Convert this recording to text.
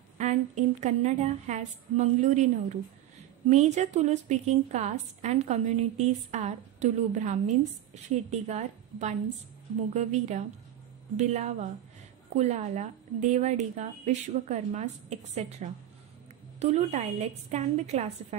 And in Kannada as Mangalurinaru. Major Tulu speaking castes and communities are Tulu Brahmins, Shettigar, Bunts, Mugavira, Bilawa, Kulala, Devadiga, Vishwakarmas, etc. Tulu dialects can be classified